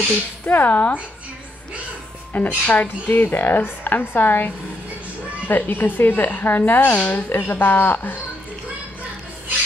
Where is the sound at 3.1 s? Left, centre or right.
Left.